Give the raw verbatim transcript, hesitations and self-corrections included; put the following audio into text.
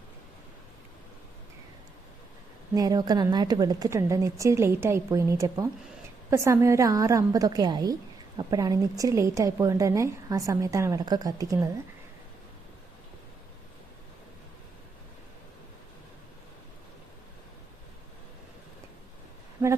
നേരമൊക്കെ നന്നായിട്ട് വെളുത്തിട്ടുണ്ട്. ഇച്ചിരി ലേറ്റായിപ്പോയി എണീറ്റപ്പോൾ. ഇപ്പോൾ സമയം ഒരു ആറ് അമ്പതൊക്കെ ആയി. അപ്പോഴാണ് ഇന്ന് ഇച്ചിരി ലേറ്റായി പോയതുകൊണ്ട് തന്നെ ആ സമയത്താണ് വിളക്ക് കത്തിക്കുന്നത്. വിളക്ക്.